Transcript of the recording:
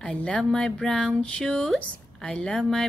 I love my brown shoes. I love my